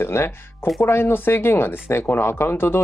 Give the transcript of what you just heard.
よね。ここら辺の制限がですね、このアカウント同